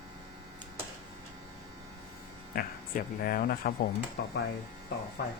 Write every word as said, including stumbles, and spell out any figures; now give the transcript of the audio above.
อ่ะเสียบแล้วนะครับผมต่อไปต่อไฟ